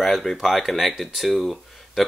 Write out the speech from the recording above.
Raspberry Pi connected to the